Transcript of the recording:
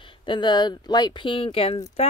Then the light pink and that.